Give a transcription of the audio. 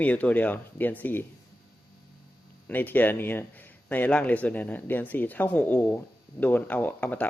มีอยู่ตัวเดียวเดียนสี่ ใน tier นี้นะในร่าง Resonance นะเดียนสี่ถ้าโฮโอโดนเอาอมตะ